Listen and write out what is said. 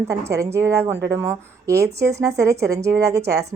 తను చిరంజీవిలాగా ఉండడము, ఏది చేసినా సరే చిరంజీవిలాగే చేస్తున్నాడు.